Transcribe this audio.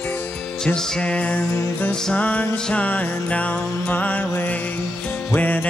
Just send the sunshine down my way. When